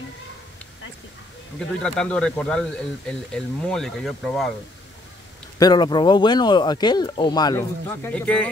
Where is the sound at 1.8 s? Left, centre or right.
Centre.